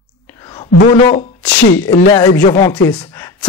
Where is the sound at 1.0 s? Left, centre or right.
Left.